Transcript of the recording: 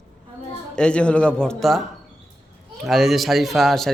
এই যে হলো গা ভর্তা, আর এই যে শারিফা।